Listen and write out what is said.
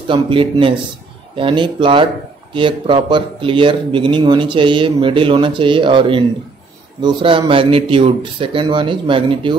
Completeness, यानी plot की एक proper clear beginning होनी चाहिए, मिडिल होना चाहिए और एंड। दूसरा है magnitude, second one is magnitude.